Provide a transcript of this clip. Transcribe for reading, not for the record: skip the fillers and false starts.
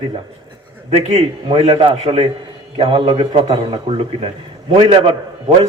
দিলাম, দেখি মহিলাটা আসলে কি আমার লগে প্রতারণা করলো কিনা। মহিলা আবার ভয়েস।